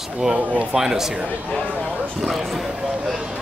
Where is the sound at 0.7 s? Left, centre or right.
Centre.